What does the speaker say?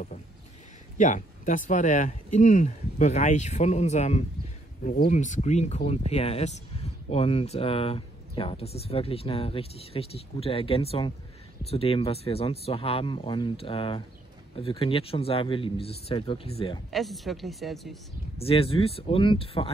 Ja, das war der Innenbereich von unserem Robens Green Cone PRS. Und ja, das ist wirklich eine richtig, richtig gute Ergänzung zu dem, was wir sonst so haben. Und wir können jetzt schon sagen, wir lieben dieses Zelt wirklich sehr. Es ist wirklich sehr süß. Sehr süß und vor